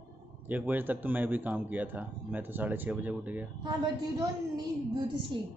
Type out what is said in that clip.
1 बजे तक तो मैं भी काम किया था, मैं तो 6:30 बजे उठ गया। हाँ, but you don't need beauty sleep.